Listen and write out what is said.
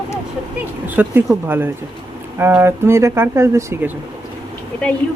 সত্যি? সত্যি খুব ভালো হয়েছে। আর তুমি এটা কার কাছ দিয়ে শিখেছো? এটা।